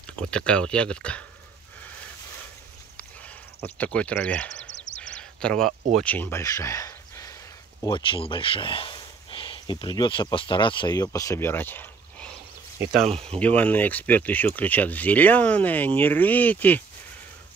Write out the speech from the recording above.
Вот такая вот ягодка. Вот в такой траве. Трава очень большая. Очень большая. И придется постараться ее пособирать. И там диванные эксперты еще кричат: зеленая, не рвите.